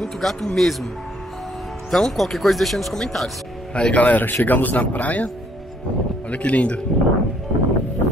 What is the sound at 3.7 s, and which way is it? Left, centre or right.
Speech, left.